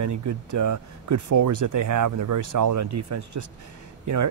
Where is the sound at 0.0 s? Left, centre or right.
Right.